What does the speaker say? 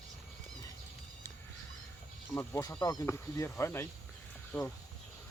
আমার বসাটাও কিন্তু ক্লিয়ার হয় নাই তো।